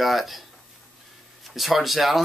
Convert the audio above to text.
Got, it's hard to say. I don't